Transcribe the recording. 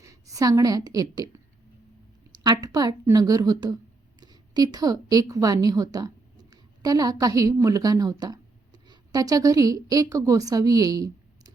सांगण्यात येते. आटपाट नगर होतं. तिथं एक वाणी होता. त्याला काही मुलगा नव्हता. त्याच्या घरी एक गोसावी येई.